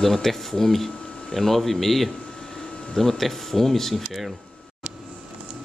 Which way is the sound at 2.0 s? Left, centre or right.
Left.